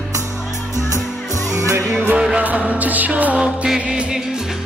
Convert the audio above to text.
ไม่ว่าเราจะโชคดี